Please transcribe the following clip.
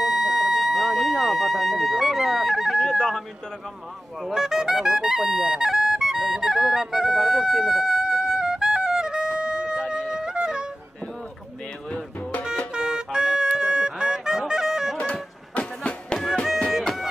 ना, नहीं, ना, पता नहीं। 10 मिनट दा कम्म आ। वो पंजरा। मेवे और गोल, गोल खाने।